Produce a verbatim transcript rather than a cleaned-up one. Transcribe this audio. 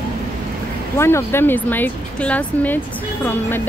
One of them is my classmate from.